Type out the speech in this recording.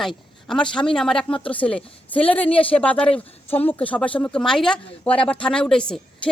নাই, আমার স্বামী না, আমার একমাত্র ছেলে। ছেলেরে নিয়ে সে বাজারের সম্মুখে সবার সম্মুখে মাইরা পরে আবার থানায় উঠাইছে।